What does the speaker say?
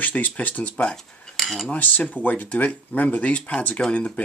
Push these pistons back. Now, a nice simple way to do it. Remember, these pads are going in the bin.